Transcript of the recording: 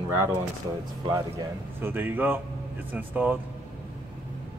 Rattle until it's flat again. So there you go, it's installed.